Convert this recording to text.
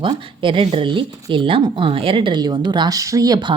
ಎರಡರಲ್ಲಿ ಇಲ್ಲ, ಎರಡರಲ್ಲಿ ಒಂದು ರಾಷ್ಟ್ರೀಯ.